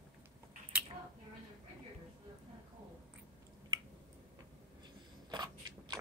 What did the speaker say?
Yeah, they were in the refrigerator, so they were kind of cold.